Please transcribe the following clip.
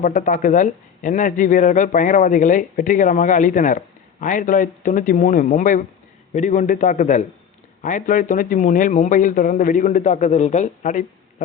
தாக்குதல். NSG வீரர்கள் பயங்கரவாதிகளை வெற்றிகரமாக அழித்தனர். 1993 மும்பை வெடிகுண்டு தாக்குதல். 1993இல் மும்பையில் தொடர்ந்த வெடிகுண்டு தாக்குதல்கள்.